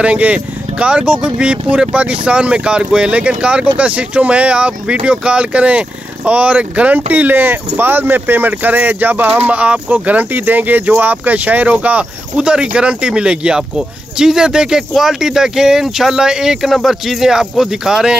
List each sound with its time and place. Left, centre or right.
0.0 s speech: right